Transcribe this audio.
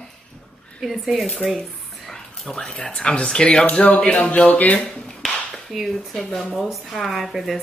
You didn't say your grace. Nobody got time. I'm just kidding. I'm joking. I'm joking. Thank you to the Most High for this.